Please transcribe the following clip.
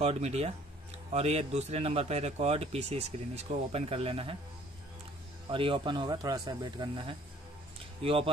Record media, और ये दूसरे नंबर पर record PC screen, इसको ओपन कर लेना है और ये ओपन होगा, थोड़ा सा वेट करना है। ये ओपन।